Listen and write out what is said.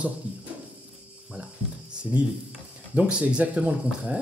Sortir. Voilà, c'est l'idée. Donc c'est exactement le contraire.